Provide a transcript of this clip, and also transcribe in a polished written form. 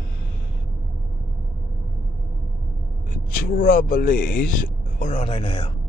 The trouble is, where are they now?